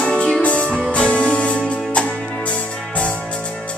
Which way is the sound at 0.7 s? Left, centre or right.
Centre.